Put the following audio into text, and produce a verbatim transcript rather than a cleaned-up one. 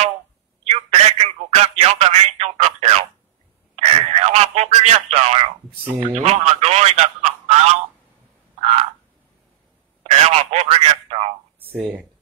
E o técnico campeão também tem um troféu. É uma boa premiação. Sim. Futebol amador e da zona rural. Ah, é uma boa premiação. Sim.